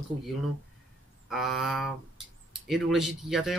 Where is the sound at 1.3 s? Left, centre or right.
Centre.